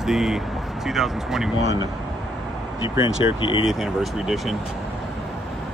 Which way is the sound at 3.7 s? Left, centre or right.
Centre.